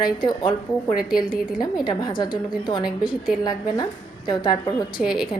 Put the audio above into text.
কড়াইতে অল্প করে তেল দিয়ে দিলাম, এটা ভাজার জন্য কিন্তু অনেক বেশি তেল লাগবে না। তো তারপর হচ্ছে এখানে।